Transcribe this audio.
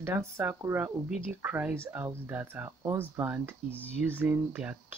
Dansakura Obidi cries out that her husband is using their.